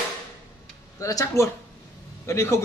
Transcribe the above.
Rất là chắc luôn. Gần như không.